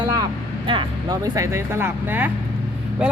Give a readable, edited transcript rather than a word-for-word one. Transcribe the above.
ลับอ่ะเราไปใส่ในตลับนะ